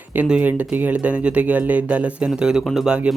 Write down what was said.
ಎಂದು ಹೆಂಡತಿಗೆ ಹೇಳಿದ್ದಾನೆ. ಜೊತೆಗೆ ಅಲ್ಲೇ ಇದ್ದ ಲಸ್ಸಿಯನ್ನು ತೆಗೆದುಕೊಂಡು ಭಾಗ್ಯ.